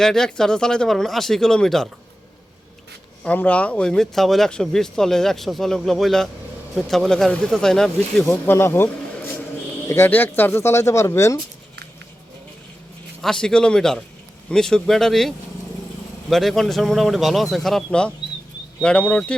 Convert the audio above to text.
গাড়িটি এক চার্জে চালাইতে পারবেন 80 কিলোমিটার। আমরা ওই মিথ্যা বলে 120 চলে, 100 চলে, ওগুলো বইলা মিথ্যা বলে গাড়ি দিতে চাই না, বিক্রি হোক বা না হোক। এই গাড়িটি এক চার্জে চালাইতে পারবেন 80 কিলোমিটার। মিশুক battery, battery condition মোটামুটি ভালো আছে, খারাপ না। গাড়িটা মোটামুটি।